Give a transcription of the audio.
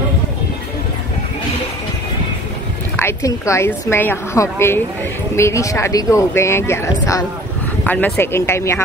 I think guys मैं यहाँ पे, मेरी शादी को हो गए हैं 11 साल और मैं सेकंड टाइम यहाँ।